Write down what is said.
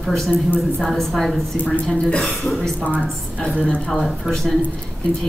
Person who isn't satisfied with the superintendent's response as an appellate person can take